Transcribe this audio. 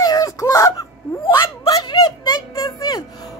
Club? What must you think this is?